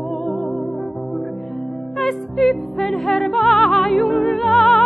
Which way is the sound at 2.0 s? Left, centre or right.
Centre.